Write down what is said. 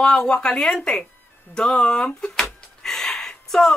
Agua caliente. Dumb. So,